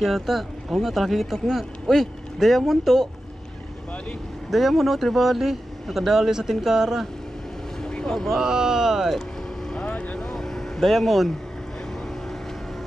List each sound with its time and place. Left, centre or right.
0.0 s speech: centre
4.5 s speech: centre
7.8 s boat: centre
8.3 s speech: centre
9.7 s vehicle: left
10.2 s vehicle: centre